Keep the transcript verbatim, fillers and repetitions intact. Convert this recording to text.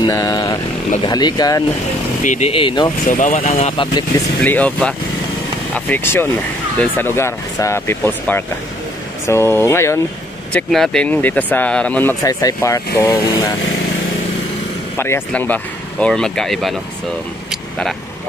Na maghalikan, P D A, no? So bawal ang uh, public display of uh, affection doon sa lugar sa People's Park. So ngayon, check natin dito sa Ramon Magsaysay Park kung uh, parehas lang ba or magkaiba, no? So tara.